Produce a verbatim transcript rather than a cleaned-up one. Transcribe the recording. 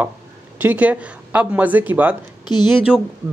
ठीक है। अब मज़े की बात कि ये जो।